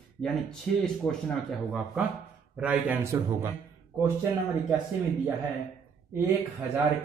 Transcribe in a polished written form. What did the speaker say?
यानी 6 इस क्वेश्चन का क्या होगा आपका राइट आंसर होगा। क्वेश्चन नंबर 81 में दिया है 1000।